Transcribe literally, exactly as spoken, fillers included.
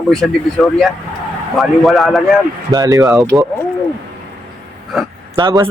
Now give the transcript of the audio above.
Sa Divisoria. Baliwala lang yan. Baliwa, opo. Oo. Tapos.